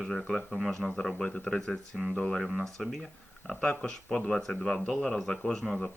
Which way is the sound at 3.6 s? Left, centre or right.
Centre.